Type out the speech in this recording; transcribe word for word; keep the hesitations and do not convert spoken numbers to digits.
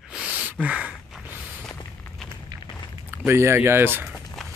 But yeah, guys.